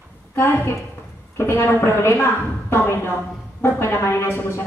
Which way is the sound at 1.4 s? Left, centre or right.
Left.